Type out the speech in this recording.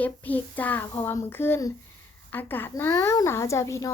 ก็บพริกจ้า เพราะว่ามื้อคืนอากาศหนาวหนาวจ้าพี่น้อง